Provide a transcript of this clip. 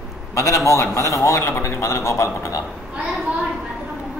மதன மோகன், மதன மோகன்ல போட்டிருக்கேன், மதன கோபால் போட்டிருக்கான். மதன மோகன்.